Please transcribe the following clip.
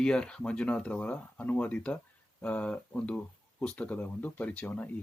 R ಮಂಜುನಾಥ್ರವರ ಅನುವಾದಿತ ಒಂದು ಪುಸ್ತಕದ ಒಂದು ಪರಿಚಯವನ್ನು.